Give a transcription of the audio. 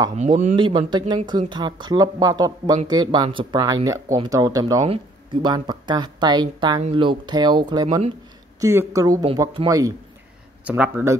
មុននេះបន្តិចហ្នឹងឃើញថាក្លឹបបាល់ទាត់បឹងកេតបាន surprise អ្នកគាំទ្រតែម្ដងគឺបានប្រកាសតែងតាំងលោក Theo Clement ជាគ្រូបង្វឹកថ្មីសម្រាប់រដូវ។